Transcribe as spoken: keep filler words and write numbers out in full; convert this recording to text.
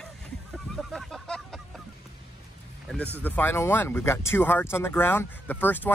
And this is the final one. We've got two hearts on the ground. The first one.